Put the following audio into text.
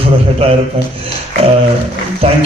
ஹெட்டாக இருக்கும். Thank.